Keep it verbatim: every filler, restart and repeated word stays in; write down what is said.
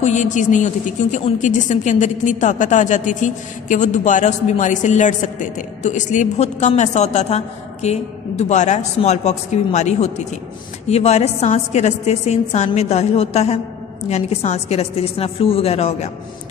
को ये चीज़ नहीं होती थी, क्योंकि उनके जिस्म के अंदर इतनी ताकत आ जाती थी कि वो दोबारा उस बीमारी से लड़ सकते थे। तो इसलिए बहुत कम ऐसा होता था कि दोबारा स्मॉल पॉक्स की बीमारी होती थी। ये वायरस सांस के रास्ते से इंसान में दाखिल होता है, यानी कि सांस के रास्ते, जिस तरह फ्लू वगैरह हो गया।